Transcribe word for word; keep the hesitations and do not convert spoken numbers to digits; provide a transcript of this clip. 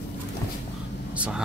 Så.